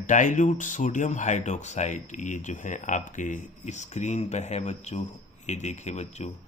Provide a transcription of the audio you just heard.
Dilute sodium hydroxide, ये जो है आपके स्क्रीन पर है बच्चों, ये देखिए बच्चों।